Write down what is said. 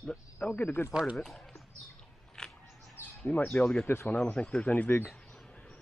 But I'll get a good part of it. You might be able to get this one. I don't think there's any big